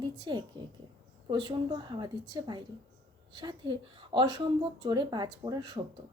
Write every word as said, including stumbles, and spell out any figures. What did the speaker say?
দিচ্ছে একে একে। প্রচণ্ড হাওয়া দিচ্ছে বাইরে, সাথে অসম্ভব জোরে বাজ পড়ার শব্দ।